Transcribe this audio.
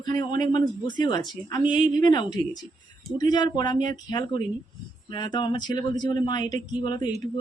ওখানে অনেক মানুষ বসেও আছে। আমি এই ভেবে না উঠে গেছি। উঠে যাওয়ার পর আমি আর খেয়াল করিনি। তো আমার ছেলে বলতেছে, বলে মা এটা কী বলো তো, এইটুকু।